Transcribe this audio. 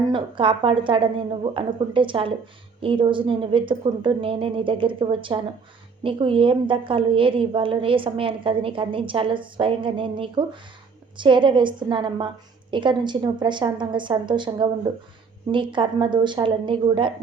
నన్ను కాపాడుతాడని నువ్వు అనుకుంటే చాలు. ఈరోజు నేను వెతుక్కుంటూ నేనే నీ దగ్గరికి వచ్చాను. నీకు ఏం దక్కాలో, ఏది ఇవ్వాలో, ఏ సమయానికి అది నీకు అందించాలో స్వయంగా నేను నీకు చేరవేస్తున్నానమ్మా. ఇక నుంచి నువ్వు ప్రశాంతంగా సంతోషంగా ఉండు. నీ కర్మ దోషాలన్నీ కూడా.